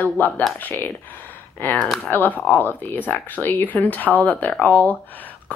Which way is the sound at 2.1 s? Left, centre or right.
Left.